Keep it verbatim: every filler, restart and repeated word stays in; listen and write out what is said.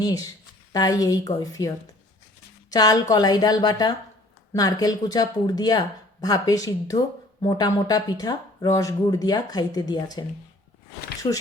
তাই এই কৈফিয়ত। চাল কলাই ডাল বাটা, নারকেল কুচা পুর দিয়া ভাপে সিদ্ধ মোটা মোটা পিঠা রস গুড় দিয়া খাইতে দিয়াছেন।